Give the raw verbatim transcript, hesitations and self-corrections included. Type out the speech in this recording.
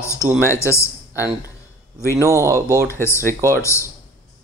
Two matches and we know about his records.